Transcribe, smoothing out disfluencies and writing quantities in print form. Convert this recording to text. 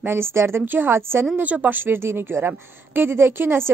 Mən istərdim ki, hadisənin necə baş verdiyini görəm. Qeyd edək ki, Nəsir.